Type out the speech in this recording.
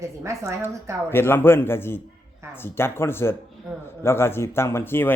ก็สิมาซอยเฮาคือเก่า เพชรลำเพิ่นก็สิ ค่ะ สิจัดคอนเสิร์ต เออ แล้วก็สิตั้งบัญชีไว้